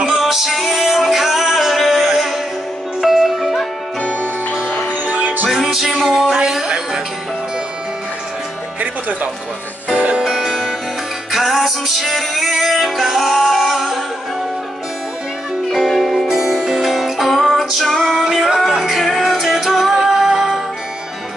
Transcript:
눈부신 가을에 왠지 모르게 해리포터에서 나온 것 같아. 가슴 시릴까. 어쩌면 그대도.